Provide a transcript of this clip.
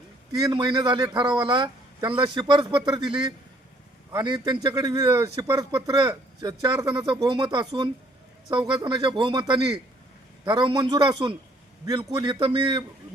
3 महिने झाले ठरावाला, त्यांना शिफारसपत्र दिली आणि त्यांच्याकडे शिफारसपत्र 4 जणांचं बहुमत असून 4 जणांच्या बहुमताने ठराव मंजूर असून बिलकुल इथं मी.